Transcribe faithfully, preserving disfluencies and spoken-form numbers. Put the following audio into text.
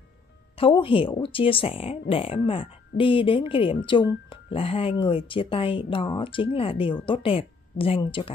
Thấu hiểu, chia sẻ để mà đi đến cái điểm chung là hai người chia tay, đó chính là điều tốt đẹp dành cho cả.